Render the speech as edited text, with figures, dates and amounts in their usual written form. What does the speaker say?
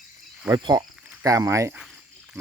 ไว้เพาะกล้าไม้